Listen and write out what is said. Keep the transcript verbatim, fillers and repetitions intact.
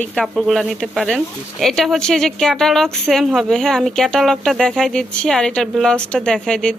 কাপড়গুলো নিতে পারেন। এটা হচ্ছে যে ক্যাটালগ সেম হবে। হ্যাঁ, আমি ক্যাটালগটা দেখাই দিচ্ছি আর এটার ব্লাউজটা দেখাই দিচ্ছি।